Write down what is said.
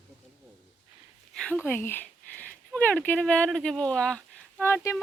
ഞാൻ കൊയങ്ങി. നമുക്ക് എവിടേക്കേലും വേറെ എവിടേക്ക് പോവാ? ആട്ടിൻ.